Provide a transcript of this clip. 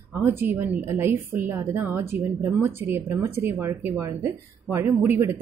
ஆஜீவன் life ஃபுல்லாக, அதுதான் ஆஜீவன் பிரம்மச்சரிய வாழ்க்கை வாழ முடிவெடுத்தார்.